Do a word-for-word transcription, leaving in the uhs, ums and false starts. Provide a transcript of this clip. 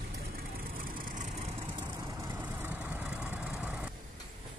(no speech)